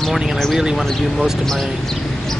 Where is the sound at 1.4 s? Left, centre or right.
Centre.